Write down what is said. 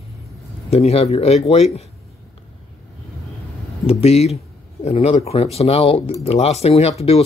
Then you have your egg weight, the bead, and another crimp. So now the last thing we have to do is